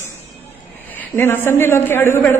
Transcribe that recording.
నేను అసెంబ్లీలోకి అడుగు.